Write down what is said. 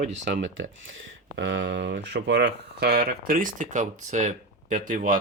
Саме те. Що по характеристикам, це 5 Вт.